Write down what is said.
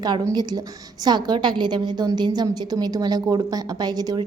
काढून घेतलं. साखर टाकली त्यामध्ये 2-3 चमचे, तुम्हाला गोड पाहिजे तेवढी.